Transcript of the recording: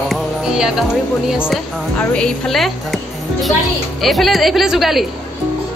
ইয়া গাহৰি বনি আছে আৰু এইফালে যোগালী।